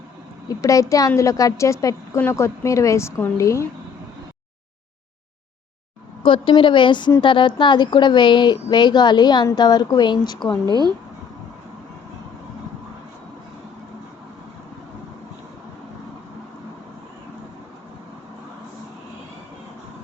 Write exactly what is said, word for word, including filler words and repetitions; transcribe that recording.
ఇప్పుడైతే అందులో కట్ చేసి పెట్టుకున్న కొత్తిమీర వేసుకోండి. కొత్తిమీర వేసిన తర్వాత అది కూడా వే వేగాలి, అంతవరకు వేయించుకోండి.